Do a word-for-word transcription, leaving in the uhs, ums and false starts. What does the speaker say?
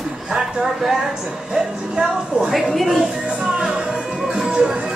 We packed our bags and headed to California. Right, Minnie.